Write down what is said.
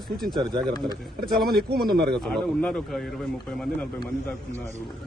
సూచించారు జాగ్రత్తలు. అంటే చాలా మంది ఎక్కువ మంది ఉన్నారు కదా సార్. ఆడ ఉన్నారు, ఒక 20-30 మంది, 40 మంది దాకా ఉన్నారు.